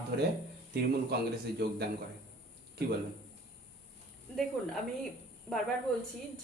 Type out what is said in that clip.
ধরে তৃণমূল কংগ্রেসে যোগদান করেন, কি বলবেন? দেখুন, আমি বারবার বলছি।